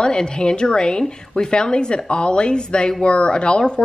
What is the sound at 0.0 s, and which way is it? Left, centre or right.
Speech, left.